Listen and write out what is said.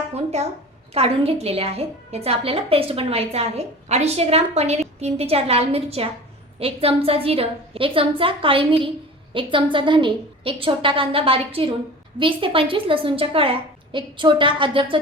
टाकून त्या काढून घेतलेल्या आहेत. याचा आपल्याला पेस्ट बनवायचा आहे. 250 ग्राम पनीर, 3 ते 4 लाल मिरच्या, 1 चमचा जिरं, 1 चमचा काळी मिरी, 1 चमचा धने, एक छोटा कांदा बारीक चिरून, 20 ते 25 लसूणच्या कळ्या, एक छोटा अद्रकचा.